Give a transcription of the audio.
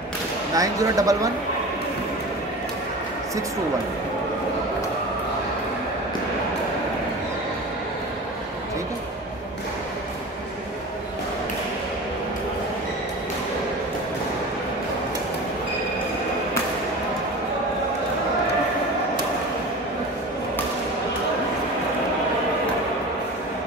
9011621, ठीक है।